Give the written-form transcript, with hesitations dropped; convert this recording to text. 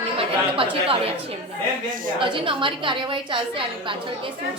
માટે એમને પછી કાઢ્યા છે એમને. હજી અમારી કાર્યવાહી ચાલશે આની પાછળ કે શું.